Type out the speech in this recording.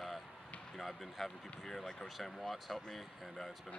You know, I've been having people here like Coach Sam Watts help me, and it's been